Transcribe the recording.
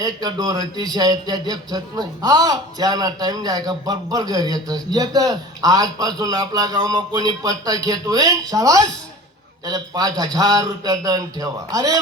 त्या डोरती शाळेत त्या देखत नाही. त्यांना टाइम जाय का बरोबर घरी येत. येत. आजपासून आपला गावमा कोणी पत्ता खेत होईल, शाबास. त्याला 5000 रुपया दंड ठेवा. अरे.